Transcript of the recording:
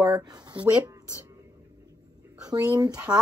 Whipped cream top.